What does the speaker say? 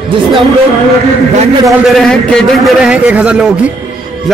जिसमें हम लोग बैंक्वेट हॉल दे रहे हैं, केटरिंग दे रहे हैं 1000 लोगों की।